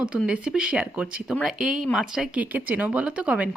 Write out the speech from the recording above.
নতুন recipe share করছি। তোমরা এই মাছটা কে কে চেনো বলো তো, কমেন্ট।